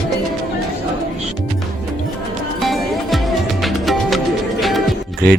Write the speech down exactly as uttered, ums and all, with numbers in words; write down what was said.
Grade.